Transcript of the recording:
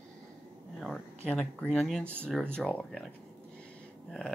And organic green onions. These are all organic.